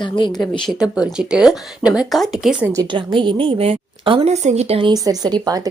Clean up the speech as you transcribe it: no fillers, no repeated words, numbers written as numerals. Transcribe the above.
இருக்காங்கங்கிற விஷயத்த புரிஞ்சுட்டு நம்ம கார்த்திகே செஞ்சிடுறாங்க. என்ன இவன் அவனா செஞ்சிட்டானே, சரி சரி பார்த்து.